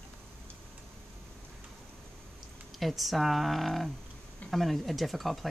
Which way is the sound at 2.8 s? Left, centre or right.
Centre.